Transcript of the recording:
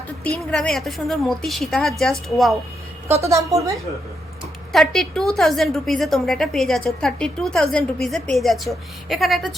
3 গ্রামে এত সুন্দর মতি সীতাহার, জাস্ট ওয়াও। কত দাম পড়বে? 32,000 রুপিসে তোমরা এটা পেয়ে যাচ্ছ। 32,000 রুপিসে পেয়ে যাচ্ছ। এখানে একটা।